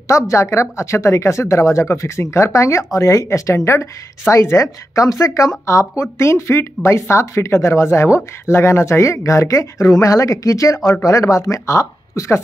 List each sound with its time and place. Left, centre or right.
0.1 s speech: left